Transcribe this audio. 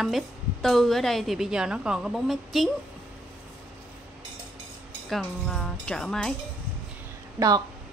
5m4 ở đây thì bây giờ nó còn có 4m9. Cần trợ máy. Đọt.